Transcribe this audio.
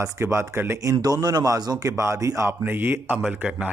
के बाद कर लें। इन दोनों नमाज़ों के बाद ही आपने ये अमल करना।